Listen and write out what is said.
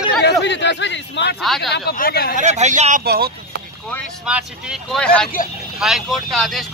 अरे भैया आप बहुत कोई स्मार्ट सिटी, कोई हाई कोर्ट का आदेश।